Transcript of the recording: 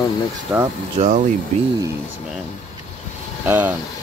Next stop, Jollibee's, man.